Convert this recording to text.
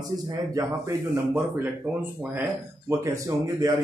हैं जहां पे जो number of electrons हैं वो कैसे होंगे, they are.